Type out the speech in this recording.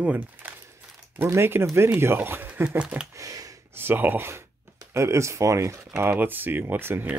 Doing? We're making a video. So that is funny. Let's see what's in here.